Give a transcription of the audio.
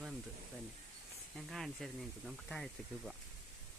വന്നത് തന്നെ ഞാൻ കാണിച്ചു തരുന്ന നിങ്ങൾക്ക്. നമുക്ക് താഴത്തേക്ക് പോവാം.